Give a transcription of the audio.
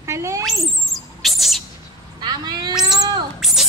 ហើយលីដើរមក។